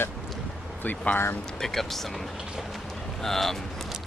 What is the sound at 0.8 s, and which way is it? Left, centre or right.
Speech, left.